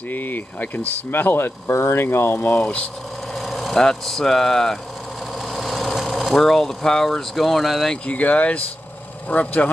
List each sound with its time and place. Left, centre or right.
0.1 s speech: left
2.6 s speech: left
3.3 s speech: centre
5.5 s speech: centre
8.1 s speech: left